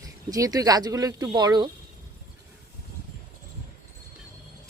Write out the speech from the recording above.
যেহেতু গাছগুলো একটু বড়।